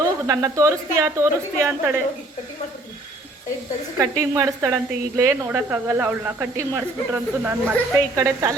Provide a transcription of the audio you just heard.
ನನ್ನ ತೋರಿಸ್ತೀಯಾ ತೋರಿಸ್ತೀಯಾ ಅಂತಾಳೆ. ಕಟ್ಟಿಂಗ್ ಮಾಡಿಸ್ತಾಳಂತೆ. ಈಗಲೇ ನೋಡೋಕ್ಕಾಗಲ್ಲ ಅವಳನ್ನ. ಕಟ್ಟಿಂಗ್ ಮಾಡಿಸ್ಬಿಟ್ರಂತೂ ನಾನು ಮತ್ತೆ ಈ ಕಡೆ ತಲೆ.